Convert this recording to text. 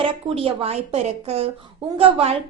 பெறக்கூடிய வாய்ப்பு இருக்கு. உங்க வாழ்க்கை.